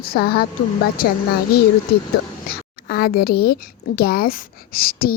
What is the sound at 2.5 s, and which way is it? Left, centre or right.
Speech, left.